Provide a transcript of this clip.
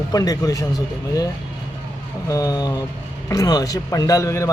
Open decorations होते, म्हणजे असे पंडाल वगैरे.